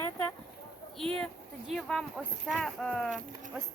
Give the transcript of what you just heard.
І тоді вам ось це.